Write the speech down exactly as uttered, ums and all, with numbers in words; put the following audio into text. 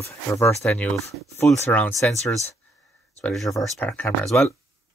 Reverse then you have full surround sensors, as well as reverse park camera as well.